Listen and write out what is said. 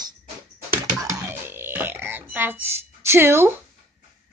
That's 2.